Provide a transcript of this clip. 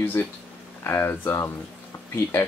Use it as Pete.